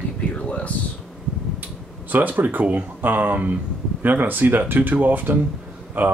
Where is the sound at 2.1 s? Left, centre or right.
Right.